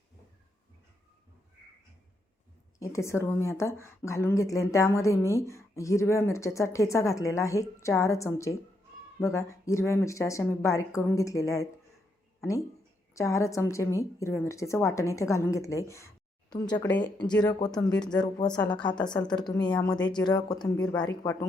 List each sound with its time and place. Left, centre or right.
2.7 s speech: centre